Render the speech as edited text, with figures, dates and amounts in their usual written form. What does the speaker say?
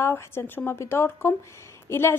وحتى نتوما بدوركم. إلى.